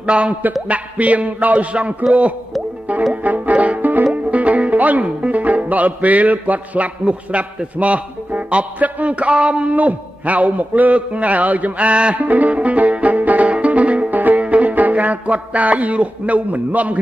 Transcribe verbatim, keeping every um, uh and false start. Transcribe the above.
ដងទឹកដាក់ពីងដោយសង្គ្រោះអញដល់ពេលគាត់ស្លាប់នោះស្រាប់តែស្មោះអបទឹកក្អមនោះហៅមកលើកហើយចំអាការគាត់តាយរស់នៅមិននាំ។